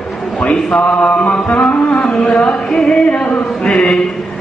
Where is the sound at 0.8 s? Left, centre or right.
Left.